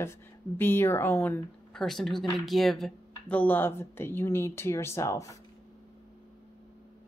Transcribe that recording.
Be your own person who's going to give the love that you need to yourself.